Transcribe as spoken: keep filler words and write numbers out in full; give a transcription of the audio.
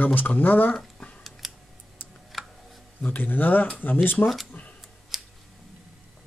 Vamos con nada. No tiene nada, la misma.